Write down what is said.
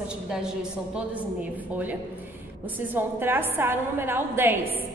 Atividades de hoje são todas em meia folha. Vocês vão traçar o numeral 10.